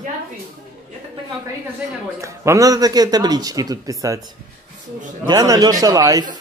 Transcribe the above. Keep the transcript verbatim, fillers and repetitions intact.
Я ты. Я так понимаю, Карина, Женя, Родя. Вам надо такие таблички тут писать. Слушай. Диана, Леша, Лайф.